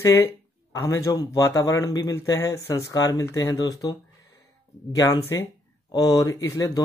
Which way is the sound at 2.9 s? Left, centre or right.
Left.